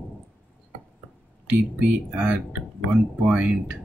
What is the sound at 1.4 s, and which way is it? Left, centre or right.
Speech, right.